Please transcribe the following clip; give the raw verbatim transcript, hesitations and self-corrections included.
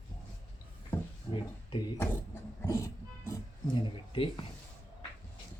വെട്ടി, ഇങ്ങനെ വെട്ടി.